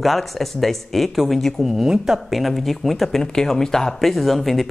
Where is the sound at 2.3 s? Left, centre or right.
Centre.